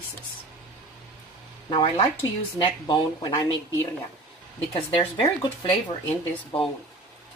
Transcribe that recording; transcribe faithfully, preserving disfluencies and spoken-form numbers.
Now I like to use neck bone when I make birria because there's very good flavor in this bone.